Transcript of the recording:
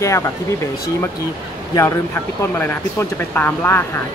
ก้วแบบที่พี่เบชี้เมื่อกี้อย่าลืมทักพี่ต้นมาเลยนะพี่ต้นจะไปตามล่าหา